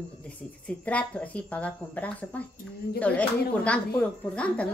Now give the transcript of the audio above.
De citrato, así pagar con brazo, pues. Solo es un purgante, puro purgante, ¿no?